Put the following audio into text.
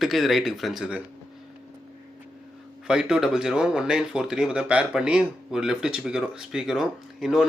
இது ரைட்டுக்கு ஃப்ரெண்ட்ஸ். இது 5200 1943 பார்த்தா பேர் பண்ணி ஒரு லெஃப்ட் ஸ்பீக்கரும் இன்னொன்று.